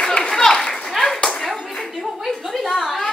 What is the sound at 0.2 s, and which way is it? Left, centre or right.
Clapping, centre.